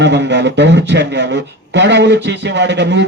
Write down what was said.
భంగాలు, దౌర్జన్యాలు, గొడవలు చేసేవాడిగా నువ్వు.